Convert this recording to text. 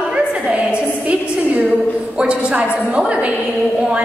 Here today to speak to you or to try to motivate you on.